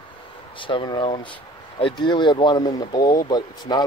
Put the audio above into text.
7 rounds. Ideally, I'd want them in the bowl, but it's not